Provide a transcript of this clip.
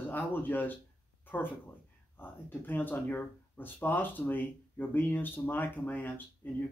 I will judge perfectly. It depends on your response to me, your obedience to my commands, and your